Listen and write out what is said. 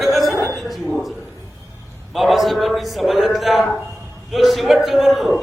घटकासाठी ते जीवन जगले. बाबासाहेबांनी समाजातल्या जो शेवटचा वर्ग होता.